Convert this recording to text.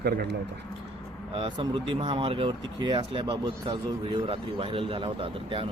प्रकार घडला होता. समृद्धी महामार्गावरती खिळे असल्याबाबतचा जो व्हिडिओ रात्री व्हायरल झाला होता, तर त्या.